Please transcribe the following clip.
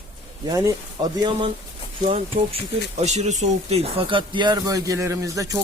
Yani Adıyaman şu an çok şükür aşırı soğuk değil. Fakat diğer bölgelerimizde çok